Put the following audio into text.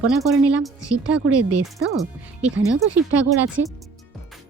করে নিলাম, শিব ঠাকুরের দেশ তো, এখানেও তো শিব ঠাকুর আছে।